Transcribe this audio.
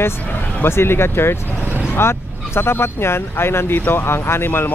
Basilica Church. At sa tapat niyan ay nandito ang Animal